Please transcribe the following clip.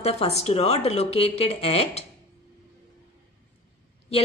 The first rod located at